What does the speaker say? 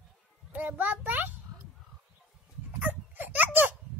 Bye bye.